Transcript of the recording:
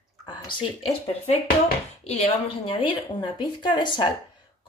Así es perfecto. Y le vamos a añadir una pizca de sal.